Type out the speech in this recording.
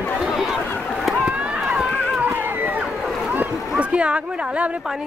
उसकी आंख में डाला आपने पानी।